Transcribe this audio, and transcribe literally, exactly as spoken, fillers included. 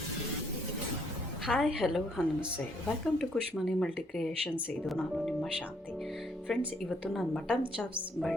Hi, hello, ನಮಸ್ತೆ. Welcome to Kushmani Multi Creations. ಇದು ನಾನು ನಿಮ್ಮ ಶಾಂತಿ. ಫ್ರೆಂಡ್ಸ್, ಇವತ್ತು ನಾನು ಮಟನ್ ಚಾಪ್ಸ್.